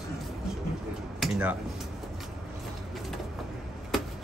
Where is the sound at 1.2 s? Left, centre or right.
Centre.